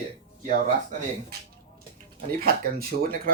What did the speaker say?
เกียวรัสนั่นเอง อันนี้ผัดกันชูดนะครับ